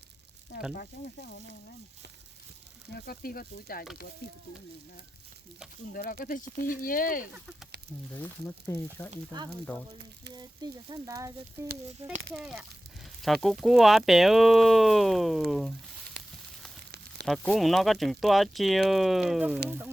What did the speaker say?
Tshav kub kub ab pem. Tshav kub mus no koj tseem tuaj dab tsi?